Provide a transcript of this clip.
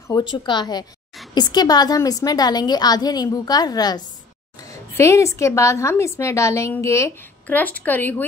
हो चुका है। इसके बाद हम इसमें डालेंगे आधे नींबू का रस। फिर इसके बाद हम इसमें डालेंगे क्रश्ड करी हुई।